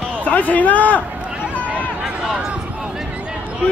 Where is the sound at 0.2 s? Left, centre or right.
Left.